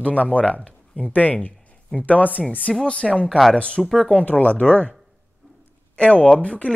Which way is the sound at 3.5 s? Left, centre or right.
Left.